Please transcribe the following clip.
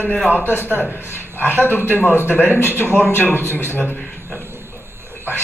Нэр одоо өстой алаад өгдөм аа өстой баримт бичиг хуурамчаар үлдсэн байсан ингээд.